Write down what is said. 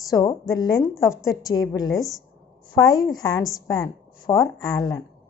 So the length of the table is 5 handspan for Alan.